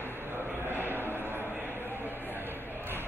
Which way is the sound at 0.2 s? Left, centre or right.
Right.